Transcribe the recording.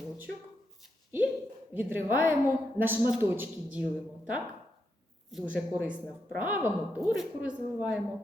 І відриваємо на шматочки, ділимо, так? Дуже корисна вправа, моторику розвиваємо.